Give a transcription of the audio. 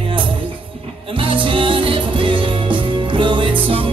Imagine if I didn't blow it some.